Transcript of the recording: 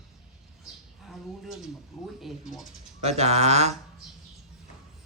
พารู้เรื่องหมดรู้เหตุหมด ป้าจ๋า